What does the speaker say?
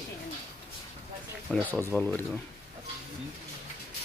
Olha só os valores, ó.